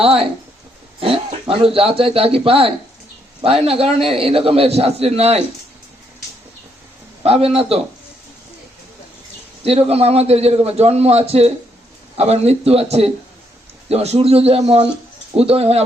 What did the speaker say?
নাই। হ্যাঁ, মানুষ যা চায় তা কি পায়? পায় না, কারণ এরকমের শাস্ত্রে নাই, পাবে না তো। যেরকম আমাদের যেরকম জন্ম আছে, আবার মৃত্যু আছে, যেমন সূর্য যেমন উদয় হয়।